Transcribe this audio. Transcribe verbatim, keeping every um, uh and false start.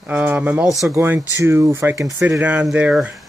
Um, I'm also going to, if I can fit it on there,